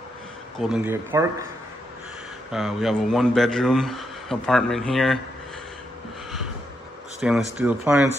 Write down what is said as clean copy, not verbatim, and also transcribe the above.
Golden Gate Park. We have a one-bedroom apartment here. Stainless steel appliances.